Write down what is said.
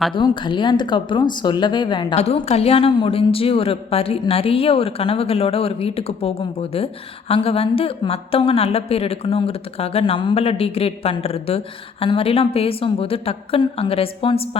அதுவும் கல்யாணத்துக்கு அப்புறம் சொல்லவே வேண்டாம். அதுவும் கல்யாணம் முடிஞ்சு ஒரு நிறைய ஒரு கனவுகளோட ஒரு வீட்டுக்கு போகும்போது அங்கே வந்து மற்றவங்க நல்ல பேர் எடுக்கணுங்கிறதுக்காக நம்மளை டீக்ரேட் பண்ணுறது, அந்த மாதிரிலாம் பேசும்போது டக்குன்னு அங்கே ரெஸ்பான்ஸ்.